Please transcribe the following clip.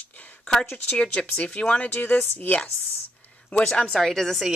cartridge to your Gypsy. If you want to do this, yes. Which, I'm sorry, it doesn't say